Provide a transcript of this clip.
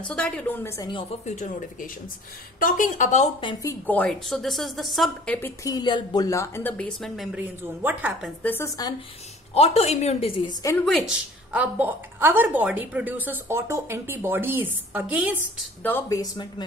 So that you don't miss any of our future notifications. Talking about pemphigoid. So this is the subepithelial bulla in the basement membrane zone. What happens? This is an autoimmune disease in which our body produces autoantibodies against the basement